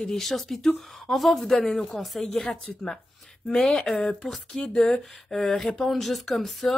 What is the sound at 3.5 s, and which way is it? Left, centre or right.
Speech, left.